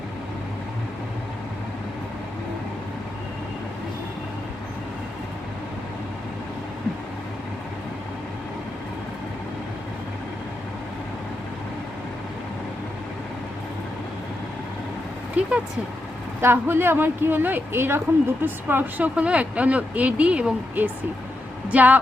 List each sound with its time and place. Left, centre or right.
15.4 s vehicle: centre
16.4 s speech: right